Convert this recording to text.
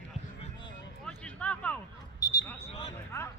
Hoćeš Bafao?